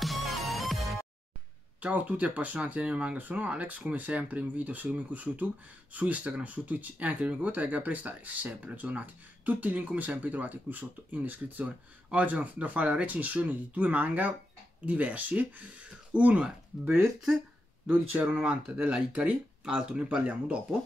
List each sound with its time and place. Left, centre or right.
0.0 s music: centre
1.8 s speech: right